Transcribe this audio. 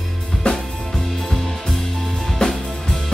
(no speech)